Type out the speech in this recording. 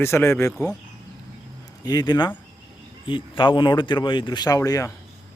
ಸ್ಮರಿಸಲೇಬೇಕು. ಈ ದಿನ ಈ ತಾವು ನೋಡುತ್ತಿರುವ ಈ ದೃಶ್ಯಾವಳಿಯ.